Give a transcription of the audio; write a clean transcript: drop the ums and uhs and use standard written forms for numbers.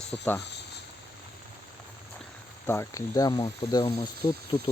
Красота. Так, йдемо, подивимось тут. Тут.